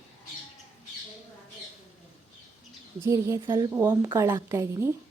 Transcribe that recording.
ಜೀರಿಗೆ ಸ್ವಲ್ಪ ಓಮ್ ಕಾಳು ಹಾಕ್ತಾಯಿದ್ದೀನಿ.